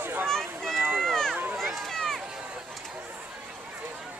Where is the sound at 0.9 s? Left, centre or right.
Centre.